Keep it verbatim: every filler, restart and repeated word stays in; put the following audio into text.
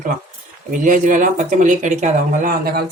வில்லேஜ்லலாம் கொத்தமல்லியே கிடைக்காது. அவங்கெல்லாம் அந்த காலத்து.